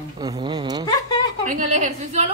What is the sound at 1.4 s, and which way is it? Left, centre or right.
Speech, right.